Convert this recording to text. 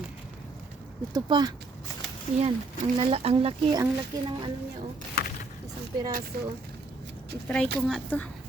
Ito pa. Ayan, ang laki ng ano niya, oh. Isang piraso, oh. I-try ko nga to.